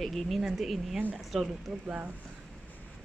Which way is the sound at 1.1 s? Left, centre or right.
Centre.